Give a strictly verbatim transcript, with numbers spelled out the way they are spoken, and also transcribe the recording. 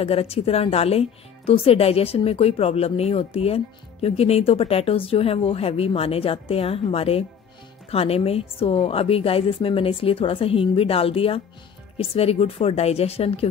अगर अच्छी तरह डालें तो उससे डाइजेशन में कोई प्रॉब्लम नहीं होती है, क्योंकि नहीं तो पोटैटोज़ जो हैं वो हैवी माने जाते हैं हमारे खाने में। सो, अभी गाइज इसमें मैंने इसलिए थोड़ा सा हींग भी डाल दिया। It's very good for digestion. क्योंकि।